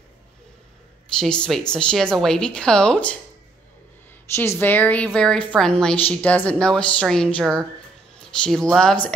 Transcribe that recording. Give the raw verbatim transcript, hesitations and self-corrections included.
She's sweet. So she has a wavy coat. She's very, very friendly. She doesn't know a stranger. She loves